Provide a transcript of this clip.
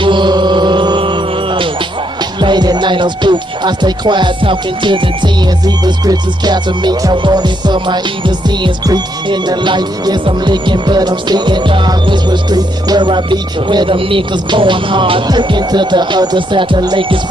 Woods. Late at night I'm spooked. I stay quiet talking to the tens. Evil scriptures capture me. I want it for my evil sins. Creep in the light. Yes, I'm licking, but I'm seeing dark Whisper Street. Where I be, where them niggas going hard. Looking to the other side, the lake is.